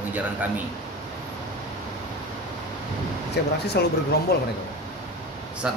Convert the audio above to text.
Pengejaran kami. Siap beraksi selalu bergerombol mereka. Saat